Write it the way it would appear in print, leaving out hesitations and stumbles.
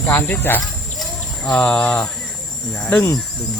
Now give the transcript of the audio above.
การที่จะ ดึง